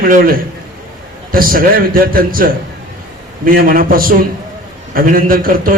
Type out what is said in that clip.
मिळवले त्या सगळ्या विद्यार्थ्यांचं मी या मनापासून अभिनंदन करतो.